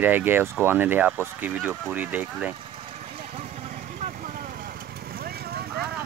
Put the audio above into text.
रह गया है, उसको आने दें, आप उसकी वीडियो पूरी देख लें।